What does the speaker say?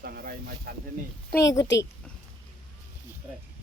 สั่งอะไรมาฉันที่นี่ นี่กุฏิ มีแตร